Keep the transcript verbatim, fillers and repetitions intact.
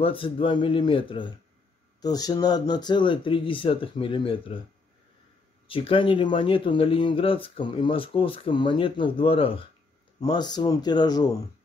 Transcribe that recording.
двадцать два миллиметра, толщина одна целая три десятых миллиметра. Чеканили монету на Ленинградском и Московском монетных дворах массовым тиражом.